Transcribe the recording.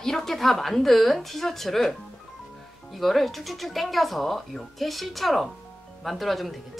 이렇게 다 만든 티셔츠를 이거를 쭉쭉쭉 당겨서 이렇게 실처럼 만들어주면 되겠죠.